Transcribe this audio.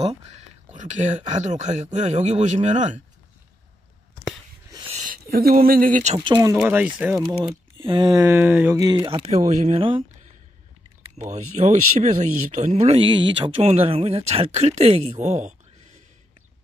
그렇게 하도록 하겠고요. 여기 보시면은 여기 보면 여기 적정 온도가 다 있어요. 뭐 여기 앞에 보시면은 뭐 여기 10에서 20도. 물론 이게 이 적정 온도라는 건 그냥 잘 클 때 얘기고.